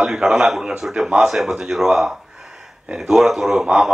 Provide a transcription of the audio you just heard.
கல்வி கடனாக கொடுங்கன்னு சொல்லிட்டு மாதம் 85 ரூபா எங்கள் தூரத்து மாமா.